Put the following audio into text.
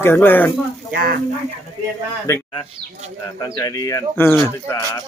แข็งแรง จ้า เด็กนะตั้งใจเรียน เออ ศึกษา